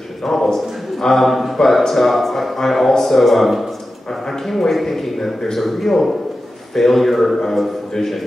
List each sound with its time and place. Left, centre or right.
0.2 s a man's voice: centre